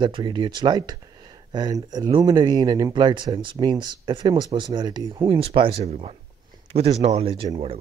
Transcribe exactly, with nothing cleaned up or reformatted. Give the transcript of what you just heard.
That radiates light, and a luminary in an implied sense means a famous personality who inspires everyone with his knowledge and whatever.